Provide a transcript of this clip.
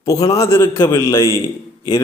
புகழாதிருக்கவில்லை.